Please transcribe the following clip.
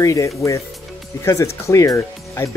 It with, because it's clear, I